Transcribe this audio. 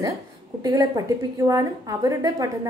കുട്ടികളെ പഠിപ്പിക്കുവാനും അവരുടെ പഠന.